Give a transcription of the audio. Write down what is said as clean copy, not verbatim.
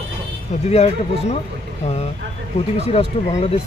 দিদি, আরেকটা প্রশ্ন, প্রতিবেশী রাষ্ট্র বাংলাদেশ।